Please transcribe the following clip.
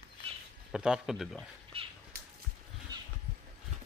प्रताप को दे दो आप।